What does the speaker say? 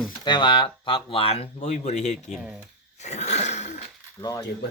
แต่ว่าผักหวานบ่มีผู้ใดเฮ็ดกิน รออยู่